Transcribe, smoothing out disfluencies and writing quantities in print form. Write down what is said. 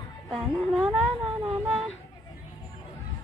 Ta-na-na-na-na-na.